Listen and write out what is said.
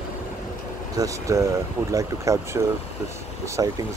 Just would like to capture the sightings.